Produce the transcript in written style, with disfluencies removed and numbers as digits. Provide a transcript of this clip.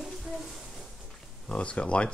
Oh, it's got lights.